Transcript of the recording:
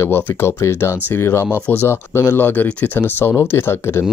የደቡብ አፍሪካው ፕሬዝዳንት ሲሪል ራማፎሳ በመላው ሀገሪቱ የተነሳው ነውጥ የታቀደና